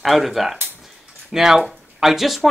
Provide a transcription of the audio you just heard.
out of that. Now, I just want